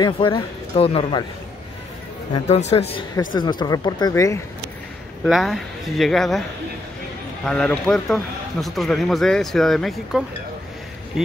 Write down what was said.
Ahí en fuera, todo normal. Entonces, este es nuestro reporte de la llegada al aeropuerto. Nosotros venimos de Ciudad de México.